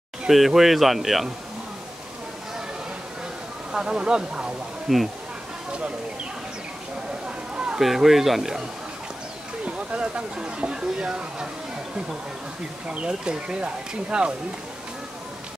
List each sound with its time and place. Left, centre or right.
0.3 s speech: centre
3.7 s speech: centre
4.8 s speech: centre
5.7 s speech: right
7.2 s a sound: centre
7.8 s speech: centre
9.7 s speech: right
12.8 s speech: centre